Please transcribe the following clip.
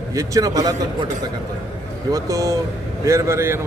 ಹೆಚ್ಚಿನ ಬಲ ತಂದುಕೊಟ್ಟಿರ್ತಕ್ಕಂಥದ್ದು. ಇವತ್ತು ಬೇರೆ ಬೇರೆ ಏನು.